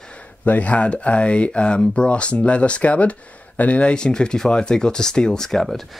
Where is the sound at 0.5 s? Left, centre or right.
Left.